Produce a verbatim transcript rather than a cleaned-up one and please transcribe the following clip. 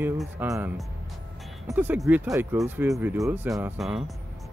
And I could say great titles for your videos, you understand?